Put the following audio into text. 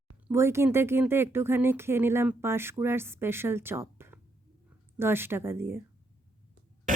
বই কিনতে কিনতে একটুখানি খেয়ে নিলাম পাঁশকুড়ার স্পেশাল চপ 10 টাকা দিয়ে।